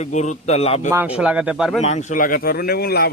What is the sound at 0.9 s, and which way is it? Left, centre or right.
Speech, centre.